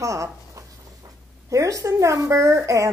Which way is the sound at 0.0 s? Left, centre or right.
Right.